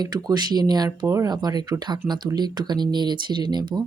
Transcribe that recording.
একটু কষিয়ে নেওয়ার পর আবার একটু ঢাকনা তুলে একটুখানি নেড়ে ছেড়ে নেব।